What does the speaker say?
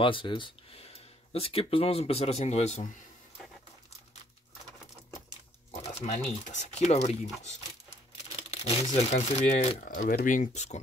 Bases. Así que pues vamos a empezar haciendo eso. Con las manitas, aquí lo abrimos. No sé si se alcance bien a ver bien pues, con